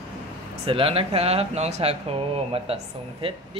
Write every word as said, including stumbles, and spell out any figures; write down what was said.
เสร็จแล้วนะครับ น้องชาโคมาตัดทรงเท็ด